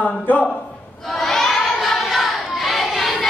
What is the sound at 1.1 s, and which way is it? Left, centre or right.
Child singing, centre.